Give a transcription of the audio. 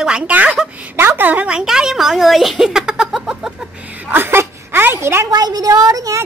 Quảng cáo đâu cần phải quảng cáo với mọi người gì đâu. Ê, chị đang quay video đó nha.